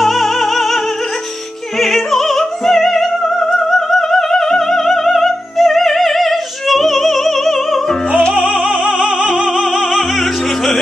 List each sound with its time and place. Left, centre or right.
0.0 s music: centre
1.8 s music: centre
8.4 s music: right
9.3 s music: centre